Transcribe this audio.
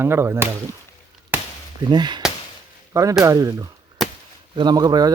സങ്കടമായിരുന്നു എല്ലാവർക്കും. പിന്നെ പറഞ്ഞിട്ട് കാര്യമില്ലല്ലോ, ഇത് നമുക്ക് പ്രയോജനം.